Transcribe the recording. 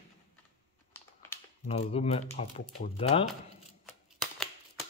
Να δούμε από κοντά.